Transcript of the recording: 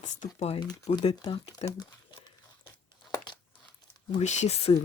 Відступають. Буде так і так. Вищі сили.